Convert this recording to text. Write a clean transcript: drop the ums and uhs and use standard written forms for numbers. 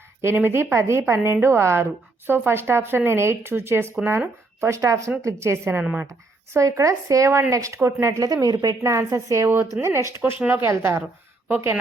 8, 10, 12, 6. So first option నేను 8 choose చేసుకున్నాను. First option click చేశాను అనమాట. సో ఇక్కడ save and next కొట్టినట్లయితే మీరు పెట్టిన ఆన్సర్ సేవ్ అవుతుంది. నెక్స్ట్ క్వశ్చన్లోకి వెళ్తారు. ఓకేనా?